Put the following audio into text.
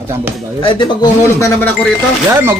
Tsamba po tayo. Ay, di maghuhulog na naman ako rito. Yan,